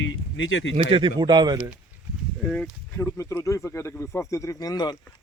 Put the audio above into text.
નીચેથી. નીચેથી ફૂટ આવે છે. એ ખેડૂત મિત્રો જોઈ શકે છે કે વિશ્વાસ 33ની અંદર.